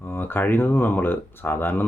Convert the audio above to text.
കഴിയുന്നതും നമ്മൾ സാധാരണ.